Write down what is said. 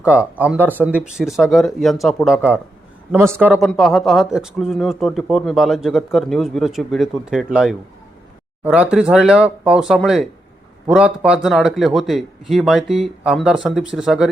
का आमदार संदीप क्षीरसागर यांचा पुढाकार. नमस्कार, आपण पाहत आहात एक्सक्लुझिव्ह न्यूज 24. मी बालाजी जगतकर, news bureau chief, बीडीतून थेट लाईव्ह. रात्री झालेल्या पावसामुळे पुरात पाच जण अडकले होते. ही माहिती आमदार संदीप क्षीरसागर.